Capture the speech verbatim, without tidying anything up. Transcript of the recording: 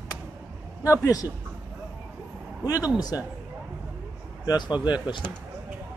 Ne yapıyorsun? Uyudun mu sen? Biraz fazla yaklaştım.